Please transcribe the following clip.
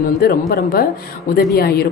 வந்து ரொம்ப ரொம்ப உதவியாக இருக்கும்.